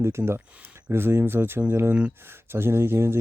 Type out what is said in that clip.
느낀다. 그래서 임사체험자는 자신의 개인적인